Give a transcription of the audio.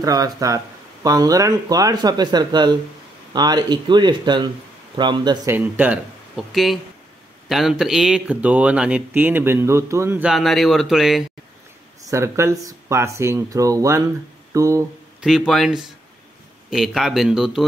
असतात. Congruent chords of a circle are equidistant from the center. Okay. त्यानंतर एक, दोन आणि तीन बिंदूतून जाणारी वर्तुळे. Circles passing through 1, 2, 3 points. एका बिंदूतून.